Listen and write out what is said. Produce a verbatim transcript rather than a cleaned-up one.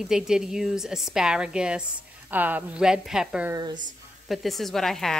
They did use asparagus, uh, red peppers, but this is what I have.